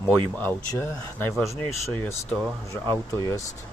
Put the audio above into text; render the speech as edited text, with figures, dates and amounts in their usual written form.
Moim aucie. Najważniejsze jest to, że auto jest